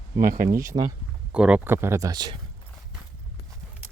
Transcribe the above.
Механічна коробка передач.